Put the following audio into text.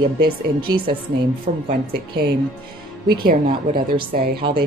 Abyss in Jesus' name from whence it came. We care not what others say, how they